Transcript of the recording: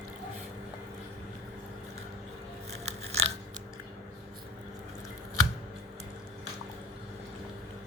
(no speech)